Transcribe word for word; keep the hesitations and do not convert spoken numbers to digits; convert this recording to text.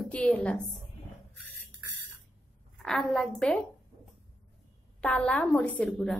দুটি এলাচ, আর লাগবে টালা মরিচের গুঁড়া।